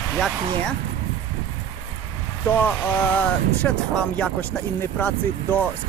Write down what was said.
Jak nie, to przetrwam jakoś na innej pracy do